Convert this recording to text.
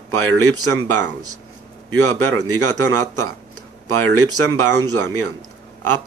By leaps and bounds. You are better. 네가 더 낫다. By leaps and bounds 하면.